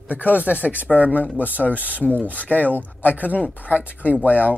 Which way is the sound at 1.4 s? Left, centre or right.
Left.